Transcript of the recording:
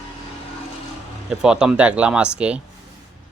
প্রথম দেখলাম আজকে।